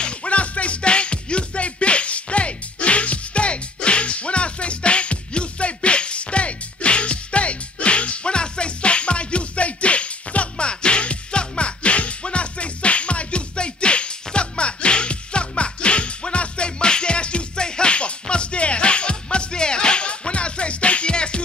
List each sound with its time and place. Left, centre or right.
0.0 s music: left